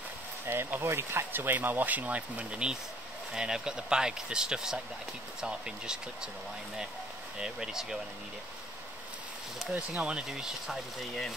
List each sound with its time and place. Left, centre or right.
0.7 s speech: right; by 2.7 s centre
3.3 s speech: centre
7.3 s speech: centre
9.7 s speech: centre